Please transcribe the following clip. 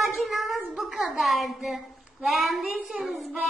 Makinamız bu kadardı. Beğendiyseniz.